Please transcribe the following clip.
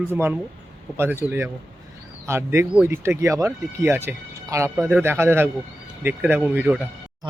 মানবো, ওপাশে চলে যাব। আর দেখবো ওই দিকটা গিয়ে আবার যে কী আছে, আর আপনাদেরও দেখাতে থাকবো, দেখতে থাকুন ভিডিওটা।